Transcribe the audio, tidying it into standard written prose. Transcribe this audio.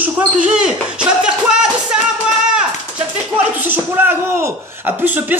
Chocolat que j'ai. Je vais faire quoi de ça, moi? Je vais faire quoi de tous ces chocolats, gros? En plus, le pire,